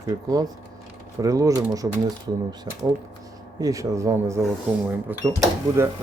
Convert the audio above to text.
Клас. Приложимо, щоб не сунувся. Оп. І зараз з вами завакумуємо. Просто буде.